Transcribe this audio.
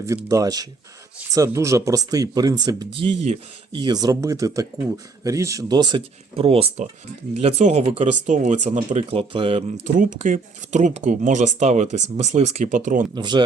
Віддачі. Це дуже простий принцип дії, і зробити таку річ досить просто. Для цього використовуються, наприклад, трубки. В трубку може ставитись мисливський патрон вже.